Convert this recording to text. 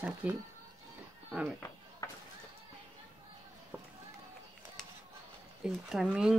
Aquí. A ver. Y también.